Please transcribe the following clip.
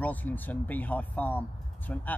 Roslington Beehive Farm to an